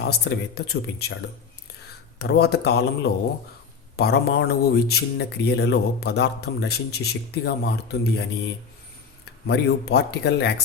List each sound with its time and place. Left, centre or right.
0.0 s speech: left
2.1 s speech: left
9.5 s speech: left